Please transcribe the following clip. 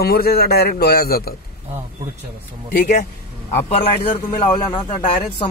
समोरच्या डायरेक्ट डोळ्यात जातात. हा, पुढच्या समोर. ठीक आहे. अप्पर लाईट जर तुम्ही लावल्या ना, तर डायरेक्ट.